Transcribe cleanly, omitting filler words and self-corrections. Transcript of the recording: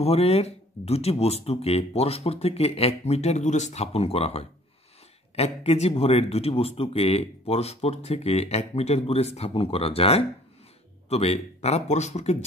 ভরের দুটি বস্তুকে পরস্পর থেকে 1 মিটার দূরে স্থাপন করা হয়। 1 কেজি ভরের দুটি বস্তুকে পরস্পর থেকে 1 মিটার দূরে স্থাপন করা যায়, তবে তারা পরস্পরকে